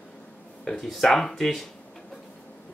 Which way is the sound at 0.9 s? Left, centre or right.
Centre.